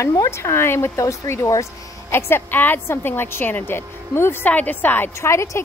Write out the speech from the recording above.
One more time with those three doors, except add something like Shannon did. Move side to side. Try to take